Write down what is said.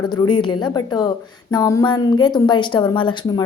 ರೂಢಿ ಇರಲಿಲ್ಲ. ಬಟ್ ನಮ್ಮ ಅಮ್ಮನಿಗೆ ತುಂಬ ಇಷ್ಟ ವರಮಹಾಲಕ್ಷ್ಮಿ.